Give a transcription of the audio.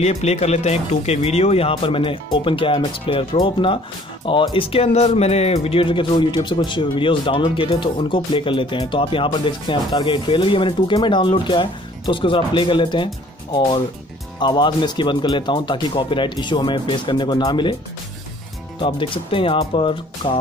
लिए प्ले कर लेते हैं एक 2K video. यहाँ पर मैंने ओपन किया है MX Player Pro अपना, और इसके अंदर मैंने वीडियो एडिटर के थ्रू यूट्यूब से कुछ वीडियोस डाउनलोड किए थे, तो उनको प्ले कर लेते हैं। तो आप यहाँ पर देख सकते हैं अवतार का ट्रेलर, ये मैंने 2K में डाउनलोड किया है, तो उसको ज़रा प्ले कर लेते हैं और आवाज़ मैं इसकी बंद कर लेता हूँ ताकि कॉपीराइट इशू हमें फेस करने को ना मिले। तो आप देख सकते हैं यहाँ पर।